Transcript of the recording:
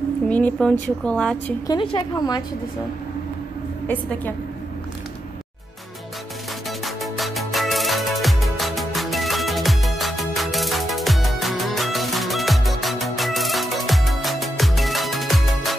Mini pão de chocolate. Can you check how much this one? Esse daqui, ó.